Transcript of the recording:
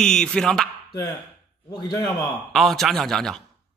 非常大。对，我给讲讲吧。啊，讲讲讲讲。